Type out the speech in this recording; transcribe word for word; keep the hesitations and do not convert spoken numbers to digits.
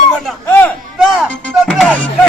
மாட்டான். ஆ. பே, பே, பே.